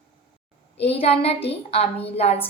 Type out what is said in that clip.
এই রান্নাটি আমি লাল